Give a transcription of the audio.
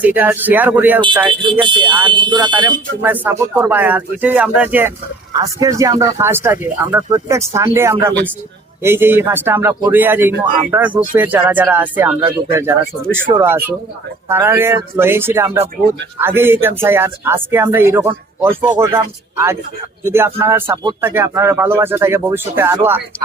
এটা শেয়ার করিয়া উঠায়, ঠিক আছে। আর বন্ধুরা, তারে তোমরা সাপোর্ট করবা। আর এটাই আমরা যে আজকের যে আমরা কাজটা, যে আমরা প্রত্যেক সানডে আমরা কইছি, এই যে এই কাজটা আমরা করিয়া যাইমু। আমরা গ্রুপের যারা যারা আছে, আমরা গ্রুপের যারা সদস্যরা আছে, তারা লয়ে সেটা আমরা বহুত আগে যেতাম চাই। আর আজকে আমরা এরকম অল্প করলাম। আর যদি আপনারা সাপোর্ট থাকে, আপনারা ভালোবাসা থাকে, ভবিষ্যতে আরো।